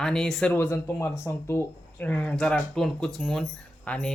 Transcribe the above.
आणि सर्वजण तुम्हाला सांगतो जरा तोंड कुचमून आणि.